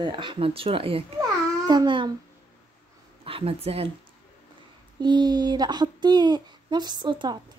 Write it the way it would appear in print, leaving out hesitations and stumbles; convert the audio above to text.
أحمد، شو رأيك؟ تمام. أحمد زعل. لا، حطيه نفس قطعتي.